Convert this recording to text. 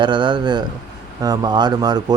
வேறு ஏதாவது ஆடு மாடு கோழி.